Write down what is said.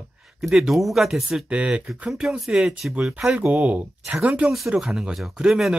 근데 노후가 됐을 때 그 큰 평수의 집을 팔고 작은 평수로 가는 거죠. 그러면은